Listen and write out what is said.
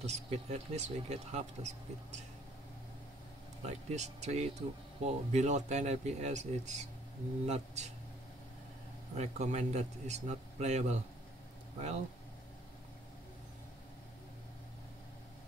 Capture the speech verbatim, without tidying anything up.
The speed, at least we get half the speed. Like this, three to four, below ten F P S, it's not recommended, it's not playable. Well,